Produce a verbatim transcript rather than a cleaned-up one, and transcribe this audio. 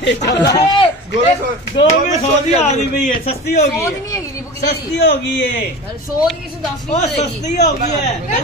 दो में सौ दी आ गई पई है, सस्ती हो गई है, सस्ती हो गई है, सौ दी दस। ओ सस्ती हो गई है।